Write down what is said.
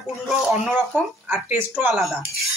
কুমড়ো অন্যরকম আর টেস্টও আলাদা।